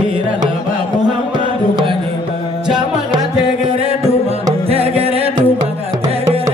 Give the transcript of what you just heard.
Jira laba Muhammadu kani. Jama ka tɛgɛrɛ d'u ma, tɛgɛrɛ d'u ma, ka tɛgɛrɛ.